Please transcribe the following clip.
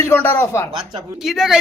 ঘন্টার অফার। বাচ্চা। কি দেখাই?